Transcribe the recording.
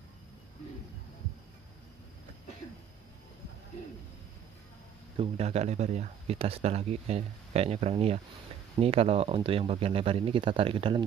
Tuh udah agak lebar ya. Kita setel lagi, kayaknya kurang nih ya. Ini kalau untuk yang bagian lebar ini kita tarik ke dalam.